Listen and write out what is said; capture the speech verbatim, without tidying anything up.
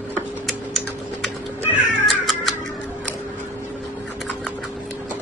(no speech)